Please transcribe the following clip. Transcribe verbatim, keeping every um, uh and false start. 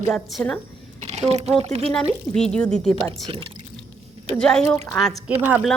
যাচ্ছে না, তো প্রতিদিন আমি ভিডিও দিতে পারছি না। তো যাই হোক, আজকে ভাবলাম।